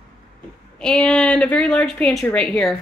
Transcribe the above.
And a very large pantry right here.